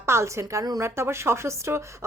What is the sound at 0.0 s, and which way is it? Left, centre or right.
A woman's voice, right.